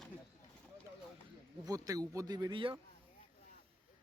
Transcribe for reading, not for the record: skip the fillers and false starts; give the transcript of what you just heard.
উপর থেকে উপর দিয়ে বেরিয়ে যাও।